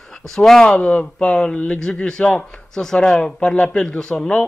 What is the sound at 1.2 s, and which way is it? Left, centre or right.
Speech, centre.